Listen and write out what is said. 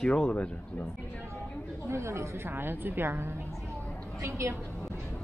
鸡肉的呗，这知道吗？那个里是啥呀？最边上。 Thank you.